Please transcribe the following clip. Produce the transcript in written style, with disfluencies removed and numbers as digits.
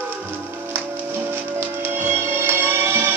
(no speech)